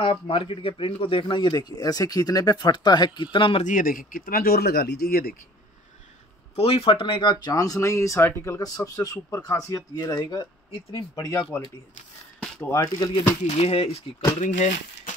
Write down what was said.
आप मार्केट के प्रिंट को देखना, ये देखिए ऐसे खींचने पे फटता है कितना मर्जी, ये देखिए कितना जोर लगा लीजिए, ये देखिए कोई फटने का चांस नहीं। इस आर्टिकल का सबसे सुपर खासियत ये रहेगा, इतनी बढ़िया क्वालिटी है। तो आर्टिकल ये देखिए, ये है इसकी कलरिंग है।